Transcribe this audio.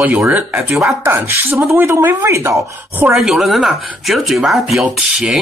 有人嘴巴淡，吃什么东西都没味道，或者有的人呢觉得嘴巴比较甜。